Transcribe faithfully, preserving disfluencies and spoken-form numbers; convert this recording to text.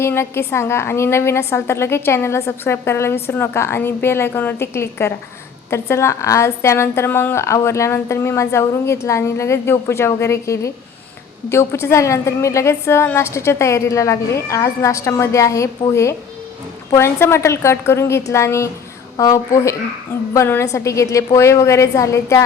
नक्की सांगा आणि नवीन असाल तर लगेच चॅनलला सबस्क्राईब करायला विसरू नका आणि बेल आयकॉनवरती क्लिक करा. तर चला, आज त्यानंतर मग आवरल्यानंतर मी माझं आवरून घेतलं आणि लगेच देवपूजा वगैरे केली. देवपूजा झाल्यानंतर मी लगेच नाश्त्याच्या तयारीला लागले. आज नाश्त्यामध्ये आहे पोहे. पोह्यांचं मटेरियल कट करून घेतलं आणि पोहे बनवण्यासाठी घेतले. पोहे वगैरे झाले त्या.